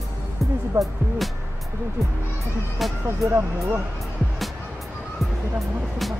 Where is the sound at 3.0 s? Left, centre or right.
Right.